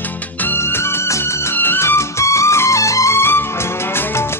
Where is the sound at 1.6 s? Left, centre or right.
Left.